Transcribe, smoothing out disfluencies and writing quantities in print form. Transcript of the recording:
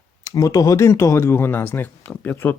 Мотогодин того двигуна, з них там 500.